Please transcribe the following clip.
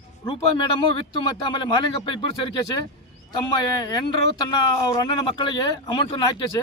Roopa madam ವಿತ್ತು ಮತ್ತು ಆಮೇಲೆ ಮಹಾಲಿಂಗಪ್ಪ ಇಬ್ಬರು ಸೇರಿಕೇಸಿ ತಮ್ಮ ಹೆಂಡ್ರು ತನ್ನ ಅವ್ರ ಅಣ್ಣನ ಮಕ್ಕಳಿಗೆ ಅಮೌಂಟನ್ನು ಹಾಕಿಸಿ.